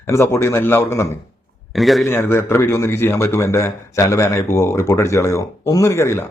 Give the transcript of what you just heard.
എന്നെ സപ്പോർട്ട് ചെയ്യുന്ന എല്ലാവർക്കും നന്ദി. എനിക്കറിയില്ല ഞാനിത് എത്ര വീഡിയോ ഒന്നും എനിക്ക് ചെയ്യാൻ പറ്റും, എന്റെ ചാനൽ ബാനായി പോവോ, റിപ്പോർട്ട് അടിച്ച് കളയോ, ഒന്നും എനിക്കറിയില്ല.